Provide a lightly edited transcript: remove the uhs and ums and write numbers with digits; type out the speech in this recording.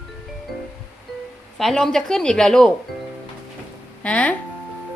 สายลมจะขึ้นอีกเหรอลูก ฮะ